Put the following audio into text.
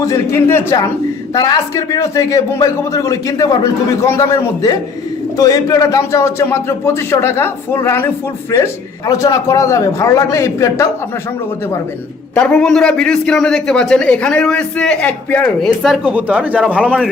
কিনতে চান তারা আজকের ভিডিও থেকে বোম্বাই কবুতরগুলো কিনতে পারবেন খুবই কম দামের মধ্যে। তো এই পেয়ারটার দাম চাওয়া হচ্ছে মাত্র 2500 টাকা, full running full fresh, আলোচনা করা যাবে। ভালো লাগলে এই পেয়ারটাও আপনার সংগ্রহ করতে পারবেন। তারপর বন্ধুরা, ভিডিও স্ক্রিন আপনি দেখতে পাচ্ছেন এখানে রয়েছে এক পেয়ার রেসার কবুতর। যারা ভালো মানের